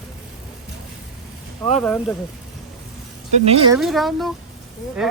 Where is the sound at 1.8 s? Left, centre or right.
Centre.